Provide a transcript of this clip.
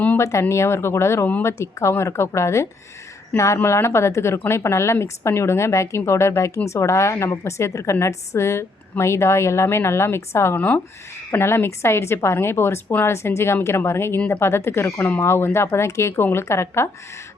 ரொம்ப தண்ணியாகவும் இருக்கக்கூடாது, ரொம்ப திக்காகவும் இருக்கக்கூடாது. நார்மலான பதத்துக்கு இருக்கணும். இப்போ நல்லா மிக்ஸ் பண்ணி விடுங்க. Baking powder, baking soda, நம்ம இப்போ சேர்த்துருக்க நட்ஸு, மைதா எல்லாமே நல்லா மிக்ஸ் ஆகணும். இப்போ நல்லா மிக்ஸ் ஆகிடுச்சு பாருங்கள். இப்போ ஒரு ஸ்பூனால் செஞ்சு காமிக்கிறேன் பாருங்கள். இந்த பதத்துக்கு இருக்கணும் மாவு வந்து. அப்போ தான் கேக்கு உங்களுக்கு கரெக்டாக.